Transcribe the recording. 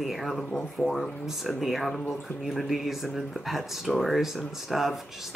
The animal forums and the animal communities and in the pet stores and stuff. Just